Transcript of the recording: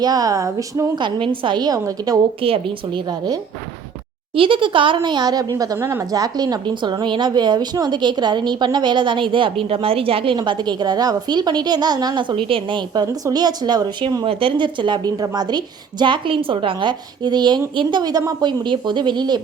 விஷ்ணுவும் கன்வின்ஸ் ஆகி அவங்கக்கிட்ட ஓகே அப்படின்னு சொல்லிடுறாரு. இதுக்கு காரணம் யார் அப்படின்னு பார்த்தோம்னா நம்ம ஜாக்லின் அப்படின்னு சொல்லணும். ஏன்னா விஷ்ணு வந்து கேட்குறாரு, நீ பண்ண வேலை தானே இது அப்படின்ற மாதிரி ஜாக்லினை பார்த்து கேட்குறாரு. அவள் ஃபீல் பண்ணிகிட்டே இருந்தால் அதனால நான் சொல்லிகிட்டே இருந்தேன், இப்போ வந்து சொல்லியாச்சுல, ஒரு விஷயம் தெரிஞ்சிருச்சுல அப்படின்ற மாதிரி ஜாக்லின் சொல்கிறாங்க. இது எந்த விதமாக போய் முடிய போகுது, வெளியில்.